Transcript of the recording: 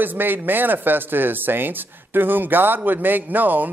Is made manifest to his saints, to whom God would make known.